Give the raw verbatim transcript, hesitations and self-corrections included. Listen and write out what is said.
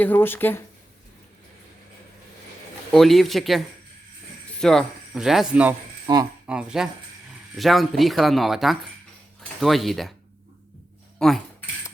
Ігрушки. Олівчики. Все, вже знов. О, о, вже. Вже он приїхала нова, так? Хто їде? Ой.